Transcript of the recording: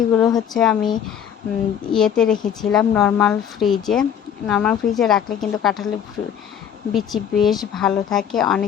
এগুলো হচ্ছে আমি ইয়েতে রেখেছিলাম নর্মাল ফ্রিজে। নর্মাল ফ্রিজে রাখলে কিন্তু কাঁঠালের বিচি বেশ ভালো থাকে অনেক।